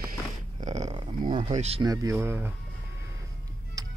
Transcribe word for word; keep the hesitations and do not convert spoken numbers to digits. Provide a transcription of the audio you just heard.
Uh, more Heist Nebula.